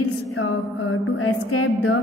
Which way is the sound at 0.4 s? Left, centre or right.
Left.